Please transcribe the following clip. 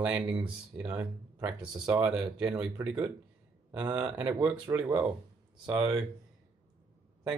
Landings, you know, practice aside, are generally pretty good, and it works really well. So thanks.